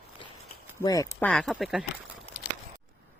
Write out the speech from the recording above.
แหวกป่าเข้าไปก่อน